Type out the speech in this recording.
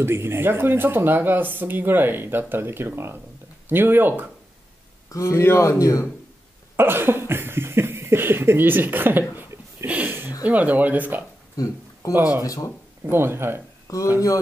できない。逆にちょっと長すぎぐらいだったらできるかなと思って。ニューヨーク。グニョニュ。短い。今ので終わりですか？うん。5文字でしょ？ 5文字、はい。グニョ。